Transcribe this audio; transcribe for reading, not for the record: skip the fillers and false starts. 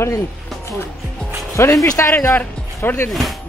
छोडिदिनु, छोडिदिनु, बिस्तारै झर छोडिदिनु।